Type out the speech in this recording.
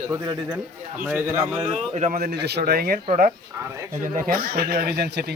প্রতিটা ডিজাইন আপনার এই যে এটা আমাদের নিজস্ব ডাইং এর প্রোডাক্ট। এই যে দেখেন প্রতিটা ডিজাইন সেটিং।